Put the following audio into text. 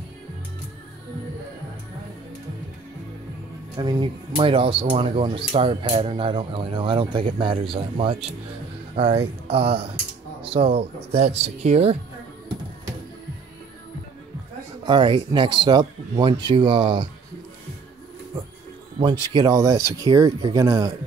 I mean, you might also want to go in a star pattern. I don't really know. I don't think it matters that much. All right, so that's secure. All right, next up, once you get all that secure, you're gonna